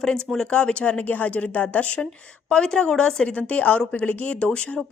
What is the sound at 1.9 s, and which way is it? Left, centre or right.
A woman's voice, left.